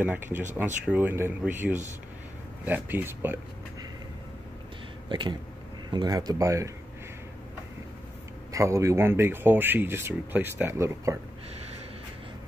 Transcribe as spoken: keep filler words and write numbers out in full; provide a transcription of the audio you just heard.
And I can just unscrew and then reuse that piece, but I can't. I'm gonna have to buy probably one big whole sheet just to replace that little part.